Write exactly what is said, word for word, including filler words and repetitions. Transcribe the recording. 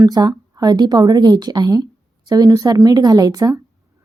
चमचा हळदी पावडर घ्यायची आहे. चवीनुसार मीठ घालायचं.